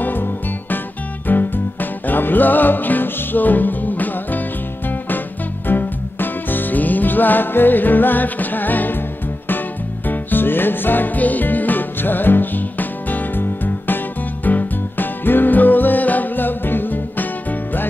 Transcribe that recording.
And I've loved you so much. It seems like a lifetime since I gave you a touch. You know that I've loved you.